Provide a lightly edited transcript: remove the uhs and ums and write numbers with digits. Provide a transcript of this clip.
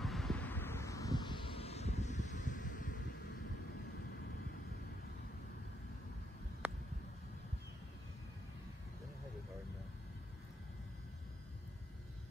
Didn't hit it hard enough.